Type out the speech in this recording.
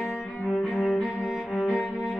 (no speech)